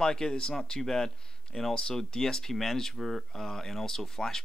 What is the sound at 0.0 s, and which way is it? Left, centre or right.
Speech, centre.